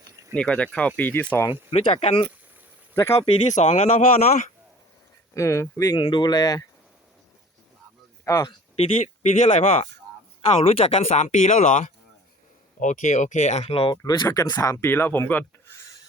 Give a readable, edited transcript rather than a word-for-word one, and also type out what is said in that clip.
นี่ก็จะเข้าปีที่สองรู้จักกัน จะเข้าปีที่สองแล้วเนาะพ่อเนาะ เออวิ่งดูแล อ๋อปีที่อะไรพ่อ อ้าวรู้จักกัน3 ปีแล้วเหรอ โอเคโอเคอ่ะเรารู้จักกัน3 ปีแล้วผมก็